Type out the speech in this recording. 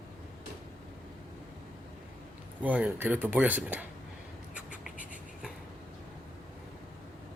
구강을 괴롭혀 보겠습니다.